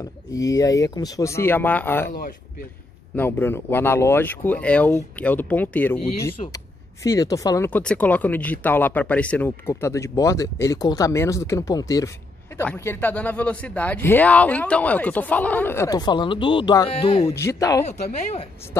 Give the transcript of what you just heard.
E aí é como se fosse analógico, Pedro. Não, Bruno, o analógico é o do ponteiro. Isso. Filho, eu tô falando quando você coloca no digital lá pra aparecer no computador de bordo, ele conta menos do que no ponteiro, filho. Então, porque ele tá dando a velocidade real, então, é o que eu tô falando. Eu tô falando do digital. Eu também, ué. Você tá